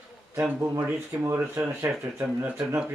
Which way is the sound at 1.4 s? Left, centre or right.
Right.